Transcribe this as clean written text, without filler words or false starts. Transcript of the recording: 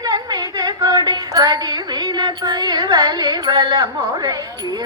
மீது கொடி வடிவின துயில் வலி வல முறை.